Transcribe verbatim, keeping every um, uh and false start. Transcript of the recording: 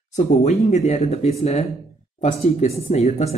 So இப்போ ஒய்ங்கிறது யார் இந்த பிளேஸில்? ஃபஸ்ட் ஈக்குவேஷன்ஸ் நான் இதை தான்.